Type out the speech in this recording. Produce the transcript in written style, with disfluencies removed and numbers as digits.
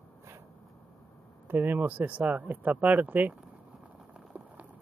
Tenemos esta parte.